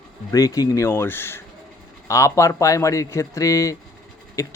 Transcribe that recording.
Breaking news, আপার প্রাইমারির ক্ষেত্রে একটি।